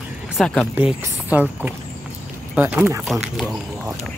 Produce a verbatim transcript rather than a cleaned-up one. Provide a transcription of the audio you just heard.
It's like a big circle. But I'm not gonna go all the way.